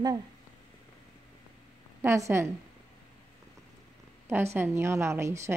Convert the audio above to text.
大婶，大婶，你又老了一岁。